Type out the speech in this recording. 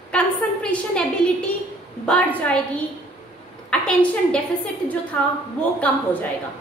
Concentration ability बढ़ जाएगी, attention deficit जो था वो कम हो जाएगा।